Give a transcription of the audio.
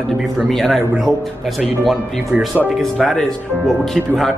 It to be for me, and I would hope that's how you'd want it to be for yourself, because that is what would keep you happy.